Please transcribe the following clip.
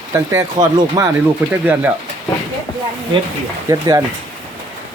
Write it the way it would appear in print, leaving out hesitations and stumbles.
ตั้งแต่คลอดลูกมาในลูกเป็นจักเดือนแล้ว 7 เดือน 7 เดือน 7 เดือน